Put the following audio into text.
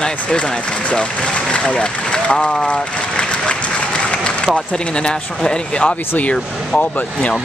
It was a nice one. So, okay. Thoughts heading into national? Obviously, you're all but, you know,